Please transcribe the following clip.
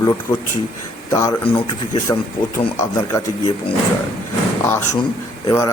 Upload করছি তার notification প্রথম আপনার কাছে গিয়ে পৌঁছায়। আসুন এবার।